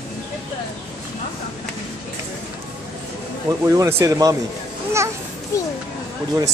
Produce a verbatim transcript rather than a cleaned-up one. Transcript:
What, what do you want to say to mommy? Nothing. What do you want to